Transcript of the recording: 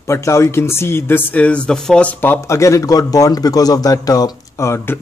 But now you can see this is the first pup. Again, it got burnt because of that